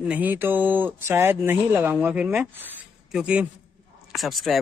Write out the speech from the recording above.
नहीं तो शायद नहीं लगाऊंगा फिर मैं, क्योंकि सब्सक्राइब।